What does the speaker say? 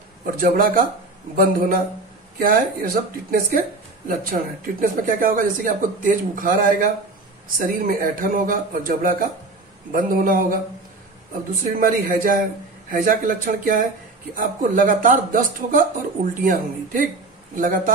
और जबड़ा का बंद होना। क्या है ये सब टिटनेस के लक्षण है। टिटनेस में क्या क्या होगा, जैसे कि आपको तेज बुखार आएगा, शरीर में ऐंठन होगा और जबड़ा का बंद होना होगा। अब दूसरी बीमारी हैजा है। हैजा के लक्षण क्या है कि आपको लगातार दस्त होगा और उल्टियां होंगी, ठीक, लगातार।